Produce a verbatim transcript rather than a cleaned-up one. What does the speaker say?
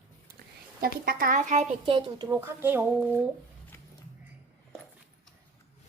여기다가 잘 배치해 주도록 할게요.